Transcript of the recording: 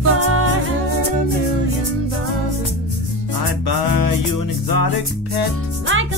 If I had $1 million, I'd buy you an exotic pet. Like a